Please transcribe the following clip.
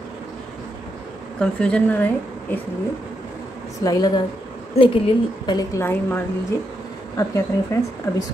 Confusion ना रहे इसलिए सिलाई लगाने के लिए पहले एक लाइन मार लीजिए। अब क्या करेंगे फ्रेंड्स, अब इस।